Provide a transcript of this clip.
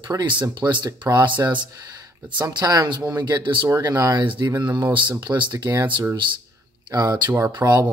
Pretty simplistic process, but sometimes when we get disorganized, even the most simplistic answers to our problem.